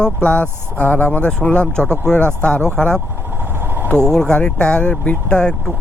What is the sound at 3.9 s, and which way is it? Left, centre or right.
Speech, right.